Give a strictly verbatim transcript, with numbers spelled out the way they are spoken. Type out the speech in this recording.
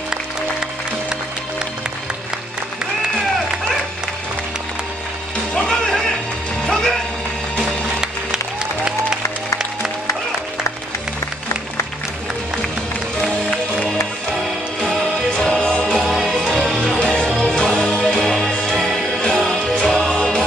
정관을 향해 경례!